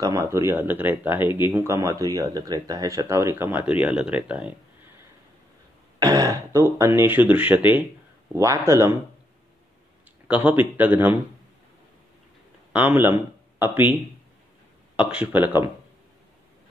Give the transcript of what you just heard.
का माधुर्य अलग रहता है, गेहूं का माधुर्य अलग रहता है, शतावरी का माधुर्य अलग रहता है। तो अन्येषु दृश्यते वातलम कफपित्तघ्नम आम्लम अपि अक्षिफलकम।